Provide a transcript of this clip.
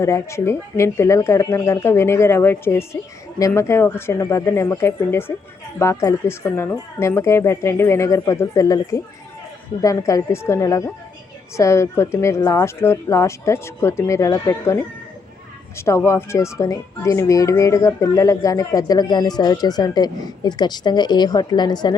Actually నేను పిల్లలకి పెడుతున్నాను కనుక వెనిగర్ అవాయిడ్ చేసి నిమ్మకాయ ఒక చిన్న బద్ద నిమ్మకాయ పిండేసి బాగా కలిపేసుకున్నాను. నిమ్మకాయ బెటర్ అండి వెనిగర్ బదులు పిల్లలకి. దాన్ని కలిపేసుకొని ఇలాగా కొత్తిమీర లాస్ట్లో లాస్ట్ టచ్ కొత్తిమీర ఎలా పెట్టుకొని స్టవ్ ఆఫ్ చేసుకొని దీన్ని వేడివేడిగా పిల్లలకు కానీ పెద్దలకు కానీ సర్వ్ చేసామంటే ఇది ఖచ్చితంగా ఏ హోటల్ అయినా సరే.